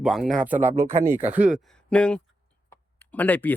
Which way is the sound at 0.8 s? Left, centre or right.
Centre.